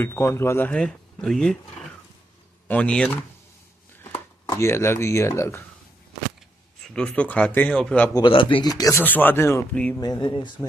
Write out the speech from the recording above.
Sweet corn वाला है और ये ऑनियन, ये अलग ये अलग। तो दोस्तों खाते हैं और फिर आपको बताते हैं कि कैसा स्वाद है। और अभी मैंने इसमें।